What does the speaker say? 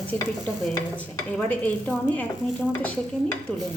নিচের পিঠটা হয়ে গেছে। এবারে এইটাও আমি 1 মিনিটের মতো সেঁকে নিয়ে তুলে।